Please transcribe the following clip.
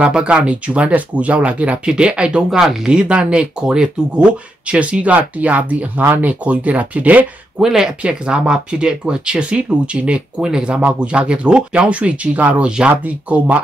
ဘက်ကနေ Juventus ကိုရောက်လာခဲ့တာဖြစ်တယ်။အဲ့တုန်းက၄သန်းနဲ့ခေါ်တဲ့သူကို Chelsea ကတရားသီအငှားနဲ့ခေါ်ယူခဲ့တာဖြစ်တယ်။ကွင်းလယ်အဖျက်ကစားမဖြစ်တဲ့အတွက် Chelsea လူချင်တဲ့ကွင်းလယ်ကစားမကိုရခဲ့သလိုပြောင်းရွှေ့ကြီးကတော့ရာသီကုန်မှာ